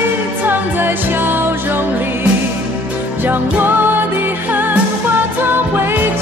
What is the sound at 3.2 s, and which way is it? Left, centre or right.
Music, right.